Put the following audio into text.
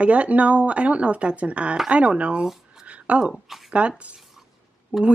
No, I don't know if that's an ad. I don't know. Oh, that's